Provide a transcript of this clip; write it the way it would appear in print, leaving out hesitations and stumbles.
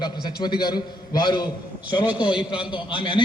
Doctor Satyavathi గారు, వారు చొరవతో ఈ ప్రాంతం ఆమె అనేక.